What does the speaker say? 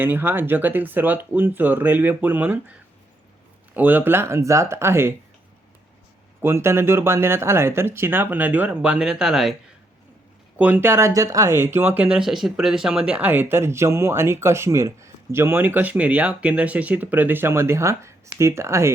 आणि हा जगातील सर्वात उंच रेल्वे पूल म्हणून ओळखला जात आहे. कोणत्या नदीवर बांधण्यात आला आहे? तर चिनाब नदीवर बांधण्यात आला आहे. कोणत्या राज्यात आहे किंवा केंद्रशासित प्रदेशामध्ये आहे? तर जम्मू आणि काश्मीर. जम्मू आणि काश्मीर या केंद्रशासित प्रदेशामध्ये हा स्थित आहे.